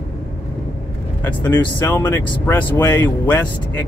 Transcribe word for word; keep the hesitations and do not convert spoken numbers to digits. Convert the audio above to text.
That's the new Selmon Expressway West.